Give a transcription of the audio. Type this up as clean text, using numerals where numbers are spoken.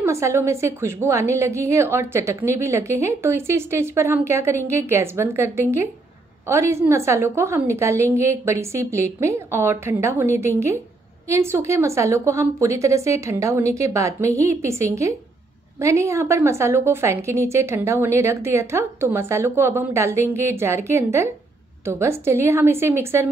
मसालों में से खुशबू आने लगी है और चटकने भी लगे हैं। तो इसी स्टेज पर हम क्या करेंगे, गैस बंद कर देंगे और इस मसालों को हम निकाल लेंगे एक बड़ी सी प्लेट में और ठंडा होने देंगे। इन सूखे मसालों को हम पूरी तरह से ठंडा होने के बाद में ही पीसेंगे। मैंने यहाँ पर मसालों को फैन के नीचे ठंडा होने रख दिया था। तो मसालों को अब हम डाल देंगे जार के अंदर। तो बस चलिए हम इसे मिक्सर